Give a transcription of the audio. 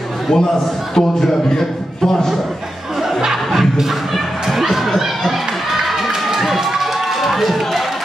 У нас тот же объект, Паша.